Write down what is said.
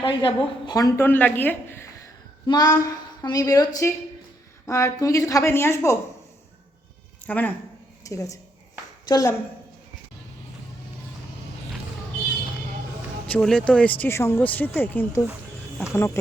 তাই যাবো হন্টন লাগিয়ে। মা আমি বেরোচ্ছি, আর তুমি কিছু খাবে? নিয়ে আসবো? খাবে না? ঠিক আছে, চললাম। চলে তো এসছি সঙ্গশ্রীতে, কিন্তু এখনও।